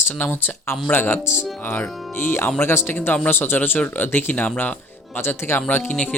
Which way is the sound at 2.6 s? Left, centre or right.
Left.